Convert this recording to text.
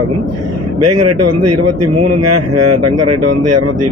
ஆகும். Bank rate வந்து 23ங்க. தங்க ரேட்டு வந்து 200.